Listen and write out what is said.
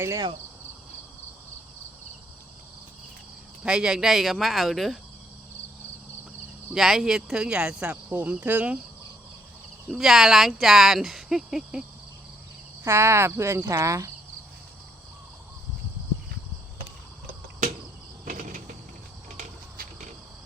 แล้ว ใครอยากได้ก็มาเอาเด้อ ยายเฮ็ดเทิงยาสระผมเทิง น้ำยาล้างจาน ค่ะเพื่อนค่ะ